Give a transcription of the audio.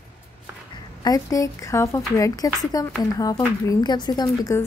I take half of red capsicum and half of green capsicum because